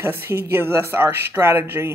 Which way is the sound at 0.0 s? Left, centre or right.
Right.